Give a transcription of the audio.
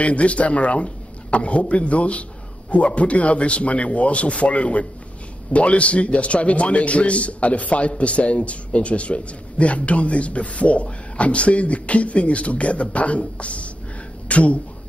This time around, I'm hoping those who are putting out this money will also follow it with policy. They're striving to make this at a 5% interest rate. They have done this before. I'm saying the key thing is to get the banks to